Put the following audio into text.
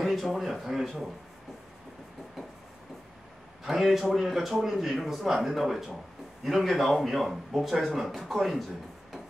당연히 처분이에요. 당연히 처분. 당연히 처분이니까 처분인지 이런 거 쓰면 안 된다고 했죠. 이런 게 나오면 목차에서는 특허인지.